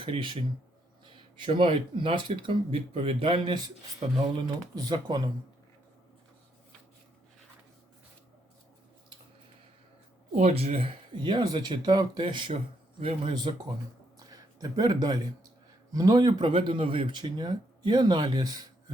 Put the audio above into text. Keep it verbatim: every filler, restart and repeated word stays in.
Рішень, що мають наслідком відповідальність, встановлену законом. Отже, я зачитав те, що вимоги закону. Тепер далі. Мною проведено вивчення і аналіз.